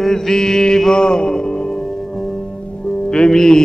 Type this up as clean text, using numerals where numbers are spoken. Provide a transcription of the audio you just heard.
زیبا.